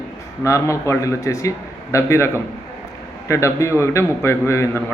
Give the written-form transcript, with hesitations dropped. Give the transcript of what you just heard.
Normal క్వాలిటీలు వచ్చేసి డబ్బీ రకం, అంటే డబ్బీ ఒకటే 31,000 అయిందనమాట.